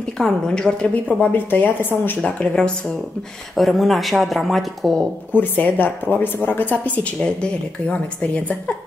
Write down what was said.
Pic cam lungi, vor trebui probabil tăiate sau nu știu dacă le vreau să rămână așa dramatico curse, dar probabil se vor agăța pisicile de ele, că eu am experiență.